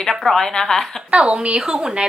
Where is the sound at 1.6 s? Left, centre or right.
Centre.